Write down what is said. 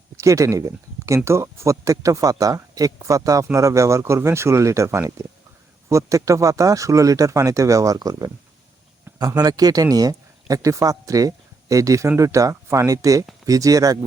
কেটে নেবেন। কিন্তু প্রত্যেকটা পাতা, এক পাতা আপনারা ব্যবহার করবেন 16 লিটার পানিতে। প্রত্যেকটা পাতা 16 লিটার পানিতে ব্যবহার করবেন। আপনারা কেটে নিয়ে একটি পাত্রে এই ডিফেন্ডোটা পানিতে ভিজিয়ে রাখবেন।